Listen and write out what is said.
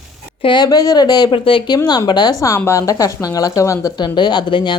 Cabbage ready ആയപ്പോഴത്തേക്കും നമ്മുടെ സാമ്പാറിന്റെ കഷ്ണങ്ങളൊക്കെ വന്നിട്ടുണ്ട്. അതിൽ ഞാൻ